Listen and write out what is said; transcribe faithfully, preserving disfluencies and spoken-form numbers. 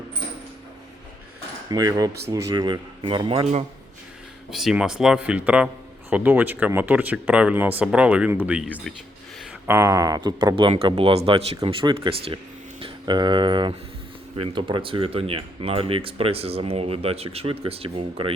Ми його обслужили нормально. Всі масла, фільтра, ходовочка, моторчик правильно собрали, він буде їздити. А, тут проблемка була з датчиком швидкості. Е, він то працює, то ні. На Аліекспресі замовили датчик швидкості, бо в Україні.